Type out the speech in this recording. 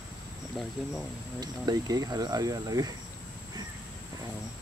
Đời chứ lỗi. Đâyគេហៅឪឥឡូវ។